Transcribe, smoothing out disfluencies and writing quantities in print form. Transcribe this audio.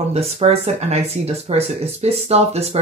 From this person, and I see this person is pissed off. This